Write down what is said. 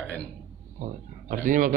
Oh, artinya.